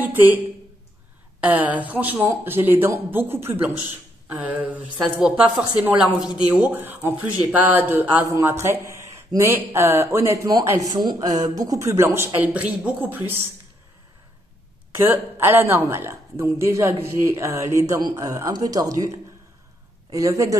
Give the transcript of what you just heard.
Franchement, j'ai les dents beaucoup plus blanches. Ça se voit pas forcément là en vidéo. En plus, j'ai pas de avant-après. Mais honnêtement, elles sont beaucoup plus blanches. Elles brillent beaucoup plus que à la normale. Donc déjà que j'ai les dents un peu tordues. Et le fait de